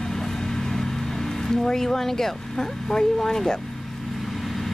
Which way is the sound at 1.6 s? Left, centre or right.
Centre.